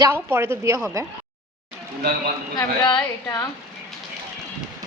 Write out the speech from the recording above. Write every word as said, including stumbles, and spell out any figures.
যাও, পরে তো দিয়ে হবে। আমরা এটা।